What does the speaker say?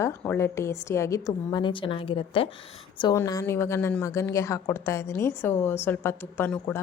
ಒಳ್ಳೆ ಟೇಸ್ಟಿಯಾಗಿ ತುಂಬಾ ಚೆನ್ನಾಗಿರುತ್ತೆ. ಸೊ ನಾನು ಇವಾಗ ನನ್ನ ಮಗನಿಗೆ ಹಾಕ್ಕೊಡ್ತಾ ಇದ್ದೀನಿ. ಸೊ ಸ್ವಲ್ಪ ತುಪ್ಪನೂ ಕೂಡ.